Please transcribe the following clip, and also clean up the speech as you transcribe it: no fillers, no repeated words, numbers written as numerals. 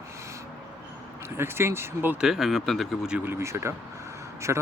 Exchange বলতে আমি আপনাদেরকে বুঝিয়ে বলি বিষয়টা। সেটা।